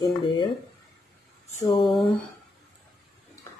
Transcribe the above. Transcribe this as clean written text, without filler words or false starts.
In there. So,